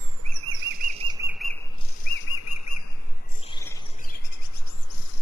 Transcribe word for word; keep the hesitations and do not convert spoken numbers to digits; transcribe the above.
(no speech)